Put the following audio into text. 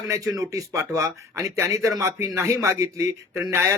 मागण्याची notice पाठवा आणि त्यांनी जर माफी नाही मागितली तर न्यायालय.